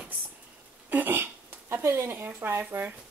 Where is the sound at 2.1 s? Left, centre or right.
Right.